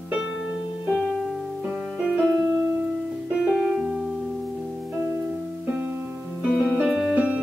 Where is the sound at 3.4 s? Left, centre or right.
Centre.